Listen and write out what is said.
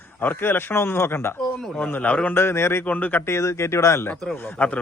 അവർക്ക് ലക്ഷണമൊന്നും നോക്കണ്ട, ഒന്നുമില്ല. അവർ കൊണ്ട് നേറി കൊണ്ട് കട്ട് ചെയ്ത് കയറ്റി വിടാനല്ലേ, അത്രേ.